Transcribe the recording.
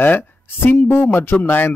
சிம்பு மற்றும் நயன்தாரா.